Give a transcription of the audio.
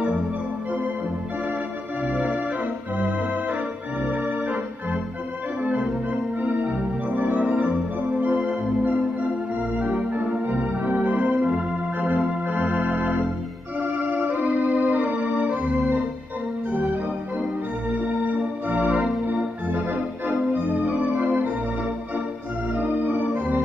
(no speech)